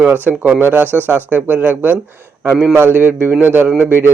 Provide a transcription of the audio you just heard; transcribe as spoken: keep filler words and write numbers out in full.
পারছেন কর্নারে আছে, সাবস্ক্রাইব করে রাখবেন। আমি মালদ্বীপের বিভিন্ন ধরনের ভিডিও।